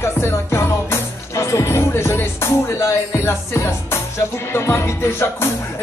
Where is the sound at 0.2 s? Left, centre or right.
Left.